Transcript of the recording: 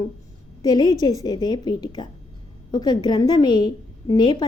తెలియజేసేదే పీఠిక. ఒక గ్రంథమే నేపథ్యం.